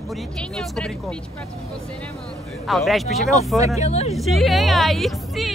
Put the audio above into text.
Bonito. Eu descobri Quem é o Brad como. Pitt perto de você, né, mano? Ah, o Brad Pitt é meu fã, né? Que elogio, hein? Aí sim.